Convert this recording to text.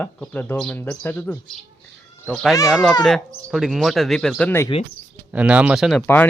કપડાં ધોવામાં દર્દ થતું હતું ને. તો કાંઈ નહીં, હાલો આપણે થોડીક મોટર રિપેર કરી નાખવી. અને આમાં છે ને પાણી.